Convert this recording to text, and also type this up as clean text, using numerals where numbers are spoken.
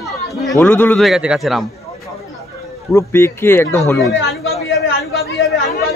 হলুদ হলুদ হয়ে গেছে গাছের আম, পুরো পেকে একদম হলুদ।